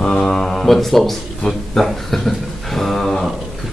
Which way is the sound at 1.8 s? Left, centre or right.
Centre.